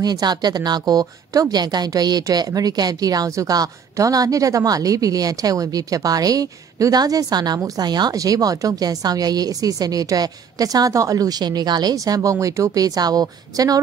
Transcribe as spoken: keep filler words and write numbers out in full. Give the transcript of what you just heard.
ဟင်ဂျာပြဿနာကို တုံ့ပြန်ကိုင်တွယ်ရေးအတွက် အမေရိကန်ပြည်ထောင်စုက ဒေါ်လာနှစ်ဒသမလေးဘီလီယံထည့်ဝင်ပြီးဖြစ်ပါတယ်။ လူသားချင်းစာနာမှုဆိုင်ရာ အရေးပေါ်တုံ့ပြန်ဆောင်ရွက်ရေးအစီအစဉ်တွေအတွက် တခြားသောအလှူရှင်တွေကလည်း ရန်ပုံငွေတိုးပေးကြဖို့ ကျွန်တော်